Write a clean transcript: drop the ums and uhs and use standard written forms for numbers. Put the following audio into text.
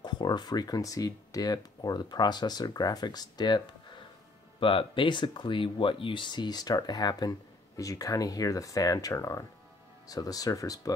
Core frequency dip or the processor graphics dip. But basically what you see start to happen is you kind of hear the fan turn on. So the Surface Book.